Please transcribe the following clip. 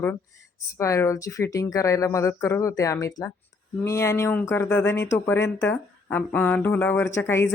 स्पायरलची fitting करायला मदत करत होते अमितला. मी आणि ओंकार दादानी तोपर्यंत ढोलावरच्या काही.